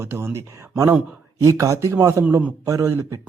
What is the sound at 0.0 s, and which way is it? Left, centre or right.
Speech, right.